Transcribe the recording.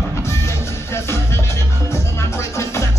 Just resonated on my bridges.